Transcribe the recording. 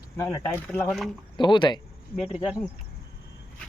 ના, એટલે ટાઈટ કરી નાખો. તો શું થાય? Battery charging.